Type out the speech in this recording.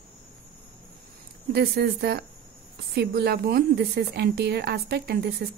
This is the fibula bone, this is anterior aspect and this is